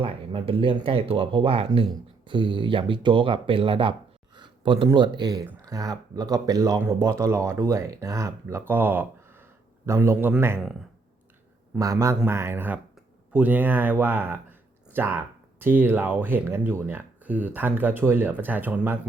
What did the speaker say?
ไหร่มันเป็นเรื่องใกล้ตัว เพราะว่าหนึ่งคืออย่างบิ๊กโจ๊กอะเป็นระดับ พลตำรวจเอกนะครับ แล้วก็เป็นรองผบ.ตร.ด้วยนะครับ แล้วก็ ดำรงตำแหน่ง มามากมายนะครับ พูดง่ายๆว่าจากที่เราเห็นกันอยู่เนี่ยคือท่านก็ช่วยเหลือประชาชนมาก